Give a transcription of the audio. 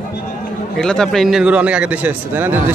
এগুলো তো আপনার ইন্ডিয়ান গরু অনেক আগে দেশে এসেছে, তাই না?